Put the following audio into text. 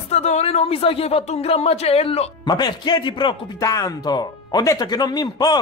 Devastatore, non mi sa che hai fatto un gran macello. Ma perché ti preoccupi tanto? Ho detto che non mi importa.